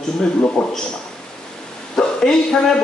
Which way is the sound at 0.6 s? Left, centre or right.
Centre.